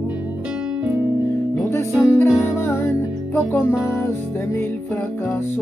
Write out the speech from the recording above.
Lo desangraban poco más de 1000 fracasos.